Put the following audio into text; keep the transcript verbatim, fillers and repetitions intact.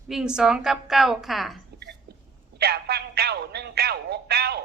วิ่งสองกับเก้าค่ะ จะฟังเก้าหนึ่งเก้าหกเก้า